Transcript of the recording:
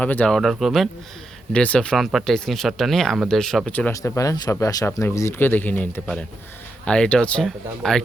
হবে। যারা অর্ডার করবেন, ড্রেসের ফ্রন্ট পার্টটা স্ক্রিনশটটা নিয়ে আমাদের শপে চলে আসতে পারেন। শপে আসে আপনি ভিজিট করে দেখে নিয়ে নিতে পারেন। আর এটা হচ্ছে আরেকটা।